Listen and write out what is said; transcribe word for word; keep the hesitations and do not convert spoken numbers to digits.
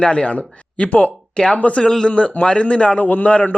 പിന്നാലെയാണ്. ഇപ്പോൾ ക്യാമ്പസുകളിൽ നിന്ന് മരുന്നിനാണ് ഒന്നോ രണ്ടോ.